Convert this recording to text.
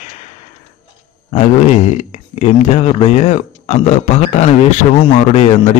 ஆகவே எம்ஜிஆருடைய அந்த பகட்டான வேஷமும் அவருடைய நடிப்பு.